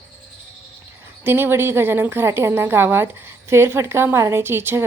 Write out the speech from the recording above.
तिने वडील गजानन खराटे यांना गावात फेरफटका मारण्याची इच्छा.